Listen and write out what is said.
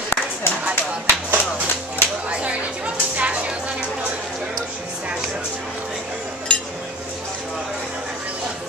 Sorry, did you want pistachios on your pillow? Pistachios.